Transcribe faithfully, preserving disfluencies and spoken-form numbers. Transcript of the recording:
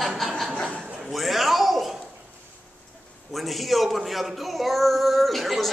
Well, when he opened the other door, there was